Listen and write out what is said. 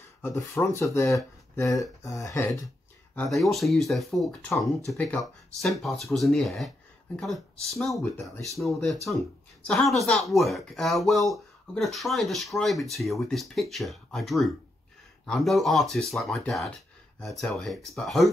at the front of their head. They also use their forked tongue to pick up scent particles in the air and kind of smell with that. They smell with their tongue. So how does that work? Well, I'm going to try and describe it to you with this picture I drew. Now, I'm no artist like my dad, Tell Hicks, but